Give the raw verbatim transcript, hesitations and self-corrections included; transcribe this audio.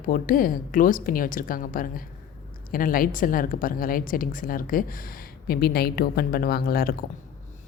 போட்டு க்ளோஸ் பண்ணி வச்சுருக்காங்க பாருங்கள். ஏன்னா லைட்ஸ் எல்லாம் இருக்குது பாருங்கள், லைட் செட்டிங்ஸ் எல்லாம் இருக்குது. Maybe night open பண்ணுவாங்களா இருக்கும்.